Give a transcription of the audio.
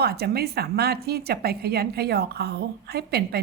อาจจะไม่สามารถที่จะไปคะยั้นคะยอเขาให้เป็นไป